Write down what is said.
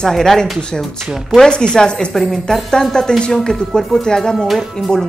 Exagerar en tu seducción. Puedes quizás experimentar tanta tensión que tu cuerpo te haga mover involuntariamente.